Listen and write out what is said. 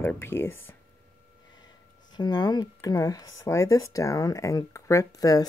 Piece. So now I'm gonna slide this down and grip this.